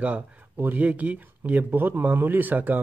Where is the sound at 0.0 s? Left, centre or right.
Right.